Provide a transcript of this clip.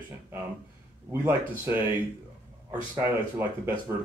We like to say our skylights are like the best vertical.